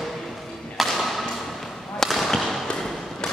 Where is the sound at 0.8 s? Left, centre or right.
Centre.